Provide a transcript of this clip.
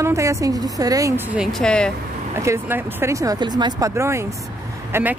Não tem assim de diferente, gente, é aqueles, não, diferente não, aqueles mais padrões. É.